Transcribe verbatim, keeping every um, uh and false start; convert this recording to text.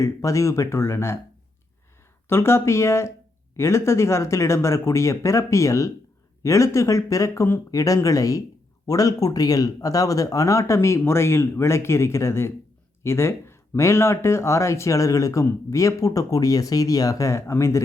பதிவு பெற்றுள்ளன. தொல்காப்பிய எழுத்ததிகாரத்தில் இடம்பெறக்கூடிய பிறப்பியல் எழுத்துகள் பிறக்கும் இடங்களை உடல் கூற்றியல், அதாவது அனாட்டமி முறையில் விளக்கியிருக்கிறது. இது மேல்நாட்டு ஆராய்ச்சியாளர்களுக்கும் வியப்பூட்டக்கூடிய செய்தியாக அமைந்திருக்கிறது.